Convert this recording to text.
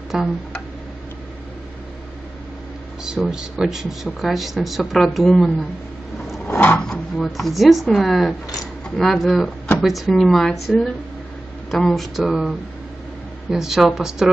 Там все очень все качественно, все продумано. Вот. Единственное, надо быть внимательным, потому что я сначала построила.